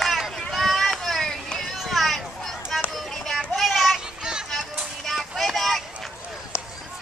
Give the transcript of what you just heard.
If I were you, I'd scoot my booty back, way back, scoot my booty back, way back.